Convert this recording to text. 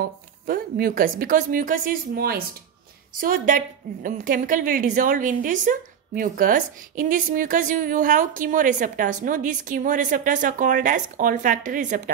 Of mucus, because mucus is moist, so that chemical will dissolve in this mucus. In this mucus you have chemoreceptors. No, these chemoreceptors are called as olfactory receptors.